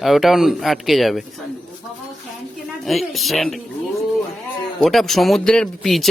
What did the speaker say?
আর ওটাও আটকে যাবে। এই স্যান্ড, ওটা সমুদ্রের পিচ।